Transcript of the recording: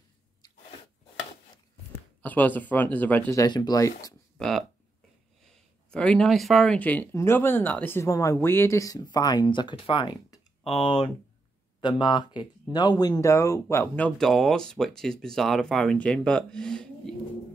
As well as the front is a registration plate, but very nice fire engine. No other than that, this is one of my weirdest finds I could find on the market. No window, well, no doors, which is bizarre a fire engine, but